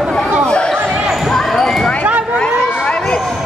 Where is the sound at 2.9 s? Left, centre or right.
Left.